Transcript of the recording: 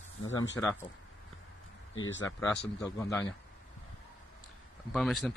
Nazywam się Rafał i zapraszam do oglądania. Pomyślę.